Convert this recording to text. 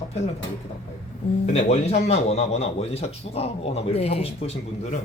카페들은 다 이렇게 나가요. 근데 원샷만 원하거나 원샷 추가하거나 뭐 이렇게 하고 싶으신 분들은.